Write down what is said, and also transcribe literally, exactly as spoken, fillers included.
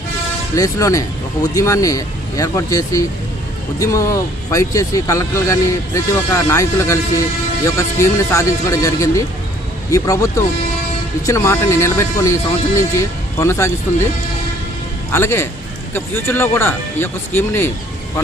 ప్లేస్లోనే ఒక ఉద్యమాన్ని ఏర్పాటు చేసి, ఉద్యమం ఫైట్ చేసి, కలెక్టర్లు కానీ ప్రతి ఒక్క నాయకులు కలిసి ఈ యొక్క స్కీమ్ని సాధించుకోవడం జరిగింది. ఈ ప్రభుత్వం ఇచ్చిన మాటని నిలబెట్టుకొని ఈ సంవత్సరం నుంచి కొనసాగిస్తుంది. అలాగే ఇక ఫ్యూచర్లో కూడా ఈ యొక్క స్కీమ్ని.